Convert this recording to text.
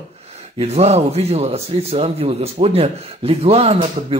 Едва увидела ослица ангела Господня, легла она под